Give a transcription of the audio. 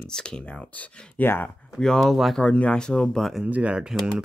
Came out. Yeah, we all like our nice little buttons. We got our tone.